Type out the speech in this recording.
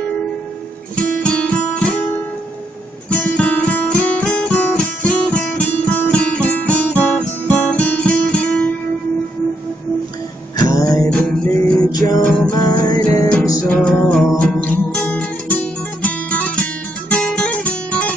Hibernate your mind and soul.